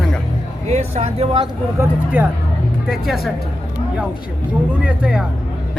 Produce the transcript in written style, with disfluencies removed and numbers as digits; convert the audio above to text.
सांगा. हे सांधेवात, गुडघं दुखत्यात त्याच्यासाठी हे औषध जोडून येतं या.